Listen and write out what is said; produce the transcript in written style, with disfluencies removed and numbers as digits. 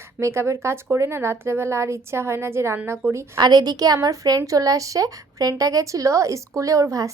মেকআপের কাজ করে না রাত্রেবেলা আর ইচ্ছা হয় না যে রান্না করি। আর এদিকে আমার ফ্রেন্ড চলে আসছে, ফ্রেন্ডটা গেছিলো স্কুলে ওর।